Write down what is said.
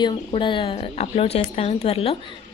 కూడా అప్లోడ్ చేస్తాను త్వరలో.